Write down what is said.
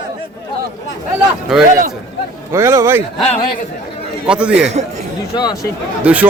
হয়ে গেছে, হয়ে গেল ভাই। হ্যাঁ, হয়ে গেছে। কত দিয়ে? 280। 200।